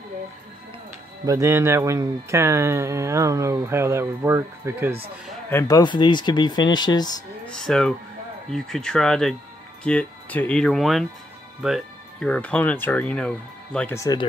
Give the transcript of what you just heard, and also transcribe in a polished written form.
But then that one kind of, I don't know how that would work because, and both of these could be finishes, so you could try to get to either one, but your opponents are, you know, like I said,